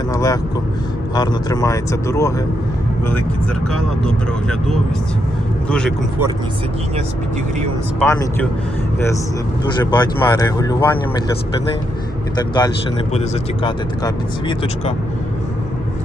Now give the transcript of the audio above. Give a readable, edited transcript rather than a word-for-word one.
Легко, гарно тримається дороги, великі дзеркала, добра оглядовість, дуже комфортні сидіння з підігрівом, з пам'яттю, з дуже багатьма регулюваннями для спини і так далі, не буде затікати, така підсвіточка.